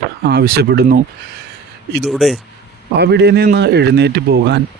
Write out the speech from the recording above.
ആവശ്യപ്പെടുന്നു. ഇതോടെ അവിടെ നിന്ന് എഴുന്നേറ്റ് പോകാൻ.